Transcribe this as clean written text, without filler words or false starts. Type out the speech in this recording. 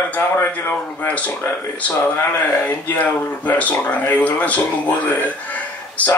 காமராஜர் அவர்கள் பேர் சொல்கிறாரு. ஸோ அதனால் எம்ஜிஆர் அவர்கள் பேர் சொல்கிறாங்க. இவங்கெல்லாம் சொல்லும்போது.